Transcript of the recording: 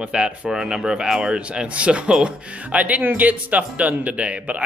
With that for a number of hours, and so I didn't get stuff done today, but